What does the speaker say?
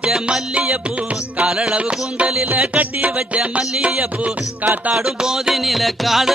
மல்லியப்பூ காலளவு கூந்தலில கட்டி வச்ச மல்லியப்பூ காத்தாடும் போதினில காதல்.